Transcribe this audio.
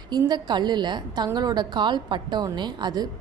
இந்த கல்லில் தங்களோட கால் பட்டோன்னே அது.